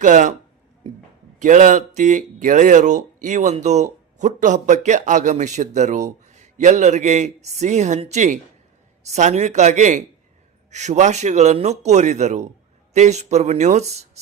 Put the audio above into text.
ಗೆಳತಿ ಗೆಳೆಯರು ಈ ಒಂದು ಹುಟ್ಟುಹಬ್ಬಕ್ಕೆ ಆಗಮಿಸಿದ್ದರು. ಎಲ್ಲರಿಗೆ ಸಿಹಿ ಹಂಚಿ ಸಾನ್ವಿಕಾಗೆ ಶುಭಾಶಯಗಳನ್ನು ಕೋರಿದರು. ತೇಜ್ ಪರ್ವ ನ್ಯೂಸ್.